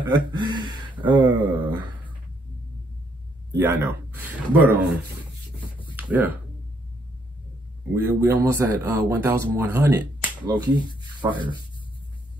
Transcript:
Yeah, I know. But yeah. We almost at 1,100. Low key, fire.